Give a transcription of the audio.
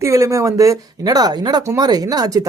சக்திவேலுமே வந்து என்னடா என்னடா குமார் என்ன ஆச்சு?